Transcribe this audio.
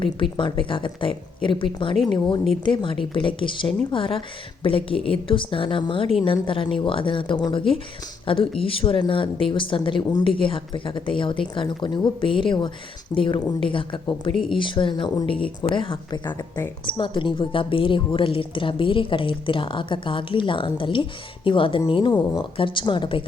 Repeat ಮಾಡಬೇಕಾಗತ್ತೆ. Repeat ಮಾಡಿ ನೀವು ನಿದ್ದೆ ಮಾಡಿ ಬೆಳಗ್ಗೆ ಶನಿವಾರ ಬೆಳಗ್ಗೆ ಎದ್ದು ಸ್ನಾನ ಮಾಡಿ ನಂತರ ನೀವು ಅದನ್ನು ತೊಗೊಂಡೋಗಿ ಅದು ಈಶ್ವರನ ದೇವಸ್ಥಾನದಲ್ಲಿ ಉಂಡಿಗೆ ಹಾಕಬೇಕಾಗತ್ತೆ. ಯಾವುದೇ ಕಾರಣಕ್ಕೂ ನೀವು ಬೇರೆ ದೇವರ ಉಂಡಿಗೆ ಹಾಕಕ್ಕೆ ಹೋಗ್ಬೇಡಿ, ಈಶ್ವರನ ಉಂಡಿಗೆ ಕೂಡ ಹಾಕಬೇಕಾಗತ್ತೆ. ಅಕಸ್ಮಾತ್ ನೀವು ಈಗ ಬೇರೆ ಊರಲ್ಲಿ ಇರ್ತೀರಾ, ಬೇರೆ ಕಡೆ ಇರ್ತೀರಾ, ಹಾಕೋಕ್ಕಾಗಲಿಲ್ಲ ಅಂದಲ್ಲಿ ನೀವು ಅದನ್ನೇನು ಖರ್ಚು ಮಾಡಬೇಕಾ.